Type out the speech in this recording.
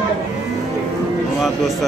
Hurmatli do'stlar.